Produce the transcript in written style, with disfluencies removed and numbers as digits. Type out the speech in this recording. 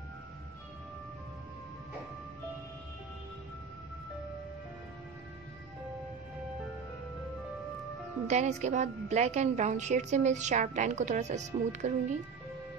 Then इसके बाद black and brown shade से मैं इस शार्प लाइन को थोड़ा सा स्मूथ करूँगी।